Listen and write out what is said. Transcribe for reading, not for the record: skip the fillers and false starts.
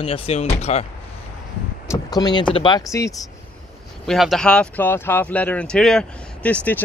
When you're viewing the car. Coming into the back seats, we have the half cloth, half leather interior. This stitching